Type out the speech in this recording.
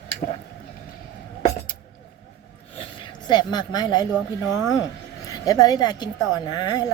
แซ่บมากมายหลายหลวงพี่น้อง เดี๋ยวปาริดากินต่อนะ